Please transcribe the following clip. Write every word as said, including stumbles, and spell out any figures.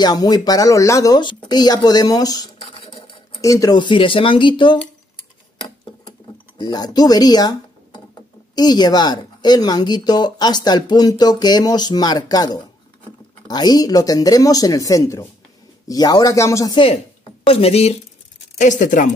Muy para los lados y ya podemos introducir ese manguito, la tubería y llevar el manguito hasta el punto que hemos marcado. Ahí lo tendremos en el centro. ¿Y ahora qué vamos a hacer? Pues medir este tramo.